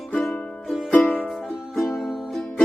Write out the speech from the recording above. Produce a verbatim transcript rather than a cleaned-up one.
끝에서.